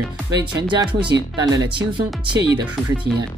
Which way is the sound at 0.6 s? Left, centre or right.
Centre.